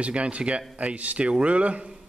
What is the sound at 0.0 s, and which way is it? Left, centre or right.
Speech, right.